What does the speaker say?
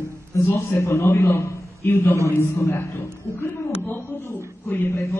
Zlo se ponovilo i u Domovinskom ratu. U krvavom pohodu koji je predvodio